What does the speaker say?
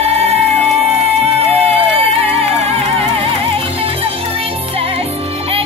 There's a princess.